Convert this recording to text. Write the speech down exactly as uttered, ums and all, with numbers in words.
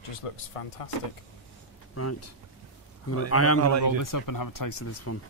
Just looks fantastic. Right. I'm gonna, I am going to roll this up and have a taste of this one.